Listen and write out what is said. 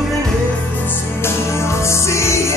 If it's me you're seeing.